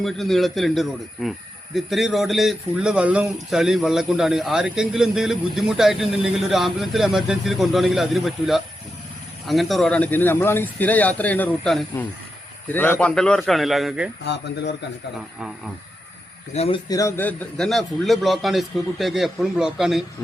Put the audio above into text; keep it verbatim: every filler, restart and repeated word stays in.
Metre നീളത്തിലുണ്ട് road. ഉം. ഇത് ഇത്രയും റോഡിൽ ഫുള്ള് വെള്ളവും ചളിയും വെള്ളം കൊണ്ടാണ്. ആർക്കെങ്കിലും എന്തെങ്കിലും ബുദ്ധിമുട്ടായിട്ടുണ്ടെങ്കിൽ ഒരു ആംബുലൻസിൽ എമർജൻസിയിൽ കൊണ്ടുപോകണമെങ്കിൽ അതിന് പറ്റൂല. അങ്ങനത്തെ റോഡാണ്. പിന്നെ നമ്മളാണെങ്കിൽ സ്ഥിര യാത്ര ചെയ്യുന്ന റൂട്ടാണ്. സ്ഥിര അത് പന്തൽ വർക്കാണല്ലേ നിങ്ങൾക്ക്? ആ, പന്തൽ വർക്കാണ് കട. ആ ആ പിന്നെ നമ്മൾ സ്ഥിരം ഇത് ഇത് തന്നെ ഫുള്ള് ബ്ലോക്കാണ്. സ്കൂൾ കുട്ടിയൊക്കെ എപ്പോഴും ബ്ലോക്കാണ്.